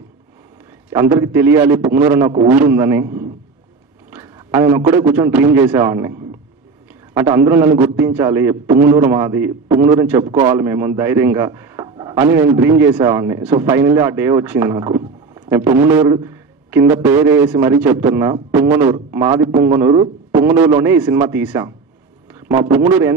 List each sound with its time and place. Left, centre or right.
0.8 s speech: centre
4.1 s a sound: centre
4.6 s speech: centre
7.2 s a man's voice: centre
20.4 s speech: centre